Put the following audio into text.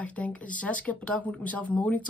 Ik denk 6 keer per dag moet ik mezelf monitoren.